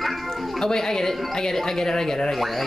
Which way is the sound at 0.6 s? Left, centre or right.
Centre.